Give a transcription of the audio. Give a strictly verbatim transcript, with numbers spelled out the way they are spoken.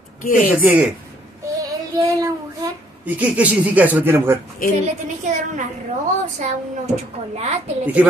¿Qué es el día qué? El Día de la Mujer. ¿Y qué, qué significa eso el Día de la Mujer? Que le tenés que dar una rosa, unos chocolates. Le ¿Y qué